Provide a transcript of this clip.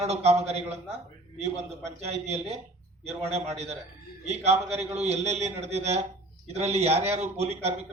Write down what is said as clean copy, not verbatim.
ಕಾಮಗಾರಿಗಳನ್ನ ಈ ಒಂದು ಪಂಚಾಯಿತಿಯಲ್ಲಿ ನಿರ್ವಹಣೆ ಮಾಡಿದ್ದಾರೆ. ಈ ಕಾಮಗಾರಿಗಳು ಎಲ್ಲೆಲ್ಲಿ ನಡೆದಿದೆ, ಇದರಲ್ಲಿ ಯಾರ್ಯಾರು ಕೂಲಿ ಕಾರ್ಮಿಕರು.